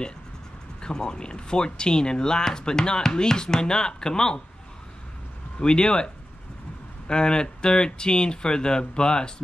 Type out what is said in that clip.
Come on, man. 14, and last but not least, Manop. Come on. We do it. And a 13 for the bust.